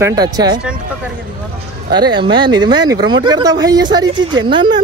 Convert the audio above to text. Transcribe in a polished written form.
Stunt अच्छा है। Stunt तो करके दिखाओ। अरे मैं नहीं प्रमोट करता भाई ये सारी चीजें, ना ना।